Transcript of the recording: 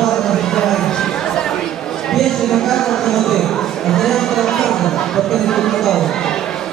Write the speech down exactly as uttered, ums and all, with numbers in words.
Пєший Михайло Золотий, Азаренко Олександр, спортивний клуб «Нокаут».